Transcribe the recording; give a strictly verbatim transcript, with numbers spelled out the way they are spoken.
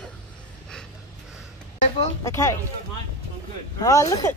Okay. Oh, look at.